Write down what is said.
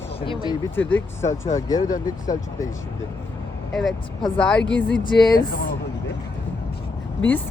Şirince'yi bitirdik. Selçuk'a geri döndük. Selçuk'tayız şimdi. Evet, pazar gezeceğiz. Her zaman olduğu gibi. Biz.